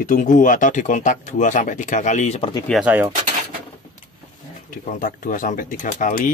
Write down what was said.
Ditunggu atau dikontak 2-3 kali seperti biasa ya. Dikontak 2-3 kali.